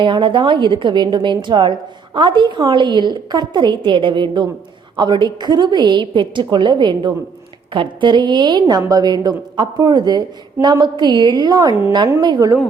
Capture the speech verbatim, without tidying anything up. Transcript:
நன்மையானதாய் இருக்க வேண்டும் என்றால் அதிகாலையில் கர்த்தரை தேட வேண்டும். அவருடைய கிருபையை பெற்றுக்கொள்ள வேண்டும். கர்த்தரையே நம்ப வேண்டும். அப்பொழுது நமக்கு எல்லா நன்மைகளும்.